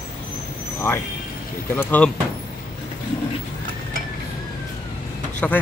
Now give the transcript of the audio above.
Rồi, để cho nó thơm. Sao thấy?